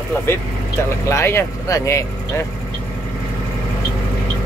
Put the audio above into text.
Rất là vip, trợ lực lái nha, rất là nhẹ nha.